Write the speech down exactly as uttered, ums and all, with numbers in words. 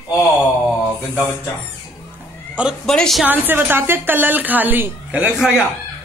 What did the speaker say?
ओ गंदा बच्चा। और बड़े शान से बताते हैं कलल खाली। कलल खा गया।